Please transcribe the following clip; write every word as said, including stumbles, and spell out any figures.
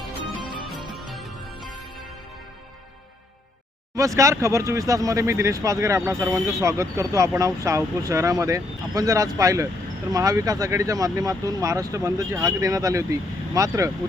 नमस्कार, खबर चोवीस तासमध्ये मी दिनेश पाचघरे आपणा सर्वांचं स्वागत करतो. आपण आहोत शहापूर शहरामध्ये. आपण जर आज पाहिलं तर महाविकास आघाडीच्या माध्यमातून महाराष्ट्र बंदची हाक देण्यात आली होती, मात्र.